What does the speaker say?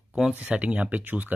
कौन सी सेटिंग यहाँ पे चूज कर।